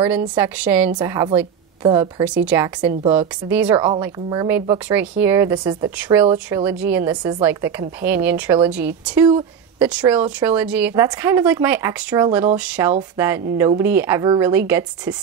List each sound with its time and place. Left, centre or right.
0.0 s a woman's voice: centre